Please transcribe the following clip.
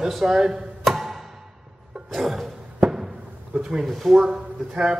This side, between the torque, the tap.